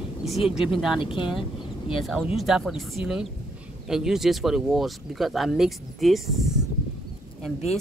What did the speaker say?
You see it dripping down the can? Yes, I'll use that for the ceiling and use this for the walls because I mix this and this.